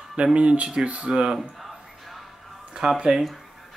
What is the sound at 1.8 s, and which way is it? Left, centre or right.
Music, centre.